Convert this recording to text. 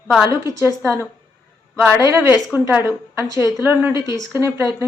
బాలుకిచ్చేస్తాను, వాడైనా వేసుకుంటాడు అని చేతిలో నుండి తీసుకునే ప్రయత్నం.